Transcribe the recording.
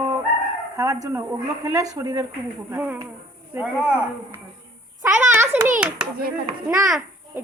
খাওয়ার জন্য ওগুলো খেলে শরীরের খুব উপকার, পেটের শরীরের উপকার। সাইবা আসেনি না।